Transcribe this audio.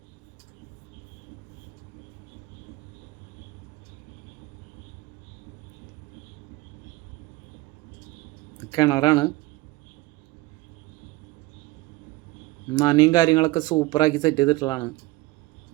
കിണറാണ്. നനയും കാര്യങ്ങളൊക്കെ സൂപ്പറാക്കി സെറ്റ് ചെയ്തിട്ടുള്ളതാണ്.